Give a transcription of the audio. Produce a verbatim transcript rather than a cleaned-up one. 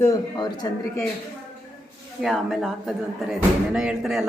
ಅವ್ರ ಚಂದ್ರಿಕೆ ಆಮೇಲೆ ಹಾಕೋದು ಅಂತಾರೆ, ಅದು ಏನೇನೋ ಹೇಳ್ತಾರೆ ಎಲ್ಲ.